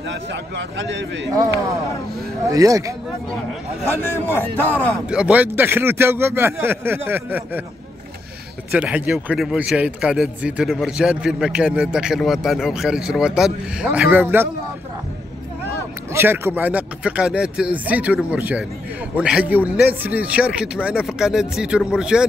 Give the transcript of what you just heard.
لا السي عبد الواحد خليه يبين. ياك خليه محترم. بغيت ندخلو تا هو. تنحيو كل مشاهد قناة زيتون مرجان في المكان داخل الوطن أو خارج الوطن. أحبابنا شاركوا معنا في قناة زيتون مرجان، ونحيو الناس اللي شاركت معنا في قناة زيتون مرجان.